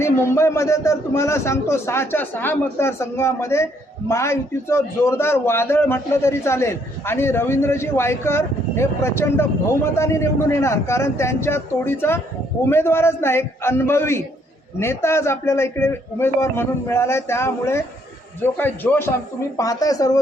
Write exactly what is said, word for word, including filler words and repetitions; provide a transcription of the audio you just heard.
आणि मुंबईमध्ये तर तुम्हाला सांगतो, सहाच्या सहा मतदारसंघामध्ये महायुतीचं जोरदार वादळ म्हटलं तरी चालेल आणि रवींद्रजी वायकर हे प्रचंड बहुमताने निवडून येणार, कारण त्यांच्या तोडीचा उमेदवारच नाही. एक अनुभवी नेता आज आपल्याला इकडे उमेदवार म्हणून मिळाला आहे. त्यामुळे जो काही जोश आम- तुम्ही पाहताय सर्व.